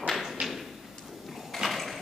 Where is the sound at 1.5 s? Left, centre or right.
Centre.